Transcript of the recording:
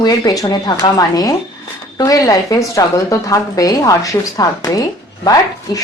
এর পেছনে থাকা মানে টু এর লাইফে স্ট্রাগল তো থাকবেই, হার্ডশিপস থাকবেই, বাট।